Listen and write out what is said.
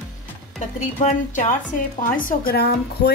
तकरीबन 400 से 500 ग्राम खोए।